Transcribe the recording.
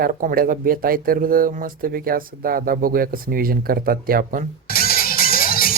चार कोंबड्याचा बेत आहे, तर मस्तपैकी असं दादा बघूया कसं नियोजन करतात ते आपण.